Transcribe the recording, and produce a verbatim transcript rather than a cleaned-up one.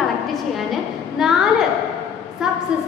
Collect ചെയ്യാൻ നാല് sub.